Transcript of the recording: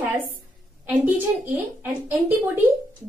Has antigen A and antibody.